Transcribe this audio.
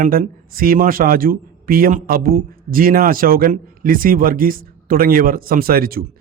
Seema Shaju, PM Abu, Jeena Ashokan, Lissy Varghese തുടങ്ങിയവർ സംസാരിച്ചു.